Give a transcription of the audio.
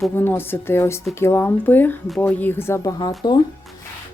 Повиносити ось такі лампи, бо їх забагато.